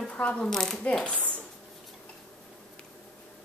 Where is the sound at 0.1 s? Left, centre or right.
Centre.